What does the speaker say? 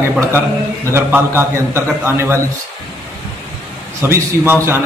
आगे बढ़कर नगरपालिका के अंतर्गत आने वाली सभी सीमाओं से आने।